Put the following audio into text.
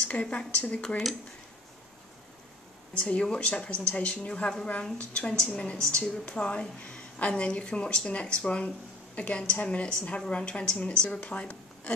Let's go back to the group. So you'll watch that presentation, you'll have around 20 minutes to reply, and then you can watch the next one, again 10 minutes, and have around 20 minutes to reply.